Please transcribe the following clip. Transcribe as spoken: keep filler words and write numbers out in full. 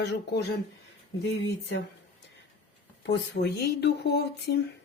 Кажу, кожен дивіться по своїй духовці.